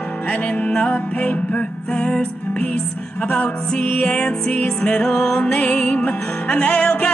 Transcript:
And in the paper there's a piece about Cianci's middle name, and they'll get.